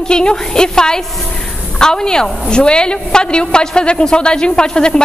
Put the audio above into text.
E faz a união. Joelho, quadril, pode fazer com soldadinho, pode fazer com